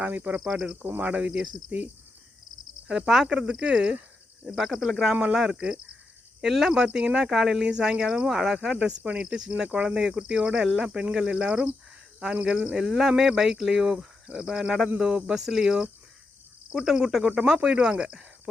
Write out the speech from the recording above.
சாமி புறப்பாடு இருக்கும் மாட வீதியை சுற்றி. அதை பார்க்குறதுக்கு பக்கத்தில் கிராமம்லாம் இருக்குது. எல்லாம் பார்த்திங்கன்னா காலையிலையும் சாயங்காலமும் அழகாக ட்ரெஸ் பண்ணிவிட்டு சின்ன குழந்தைங்க குட்டியோடு எல்லாம் பெண்கள் எல்லோரும் ஆண்கள் எல்லாமே பைக்லேயோ நடந்தோ பஸ்லேயோ கூட்டம் கூட்டம் கூட்டமாக போயிடுவாங்க.